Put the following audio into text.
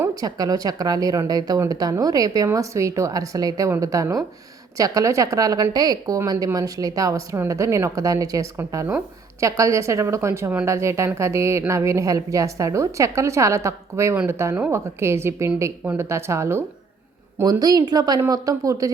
చెక్కలు చక్రాలు ఈ రెండు అయితే వండుతాను. రేపేమో స్వీటు అరిసెలు అయితే వండుతాను. చెక్కలు చక్రాల కంటే ఎక్కువ మంది మనుషులు అయితే అవసరం ఉండదు, నేను ఒక్కదాన్ని చేసుకుంటాను. చెక్కలు చేసేటప్పుడు కొంచెం ఉండలు చేయడానికి అది నవీన్ హెల్ప్ చేస్తాడు. చెక్కలు చాలా తక్కువే వండుతాను, 1 కేజీ పిండి వండుతా చాలు. ముందు ఇంట్లో పని మొత్తం పూర్తి.